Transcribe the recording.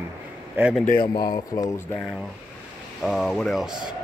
Avondale Mall closed down. What else?